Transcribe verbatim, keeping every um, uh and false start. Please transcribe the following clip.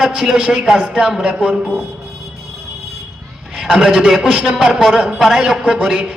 ছিল সেই কাজটা আমরা করব। আমরা যদি একুশ নম্বর পাড়ায় লক্ষ্য করি।